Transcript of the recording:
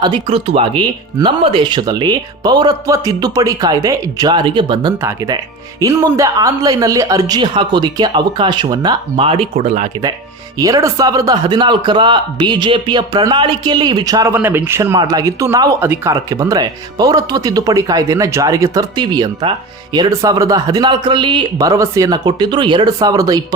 ಅಧಿಕೃತವಾಗಿ ನಮ್ಮ ದೇಶದಲ್ಲಿ ಪೌರತ್ವ ತಿದ್ದುಪಡಿ ಕಾಯ್ದೆ ಜಾರಿಗೆ ಬಂದಂತಾಗಿದೆ. ಇನ್ಮುಂದೆ ಆನ್ಲೈನ್ನಲ್ಲಿ ಅರ್ಜಿ ಹಾಕೋದಿಕ್ಕೆ ಅವಕಾಶವನ್ನ ಮಾಡಿಕೊಡಲಾಗಿದೆ. 2014ರ ಬಿಜೆಪಿಯ ಪ್ರಣಾಳಿಕೆಯಲ್ಲಿ ಈ ವಿಚಾರವನ್ನ ಮೆನ್ಷನ್ ಮಾಡಲಾಗಿತ್ತು. ನಾವು ಅಧಿಕಾರಕ್ಕೆ ಬಂದ್ರೆ ಪೌರತ್ವ ತಿದ್ದುಪಡಿ ಕಾಯ್ದೆಯನ್ನ ಜಾರಿಗೆ ತರ್ತೀವಿ ಅಂತ 2014ರಲ್ಲಿ ಭರವಸೆಯನ್ನ ಕೊಟ್ಟಿದ್ರು. 2020.